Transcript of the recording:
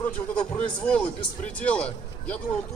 Против вот этого произвола, беспредела. Я думаю,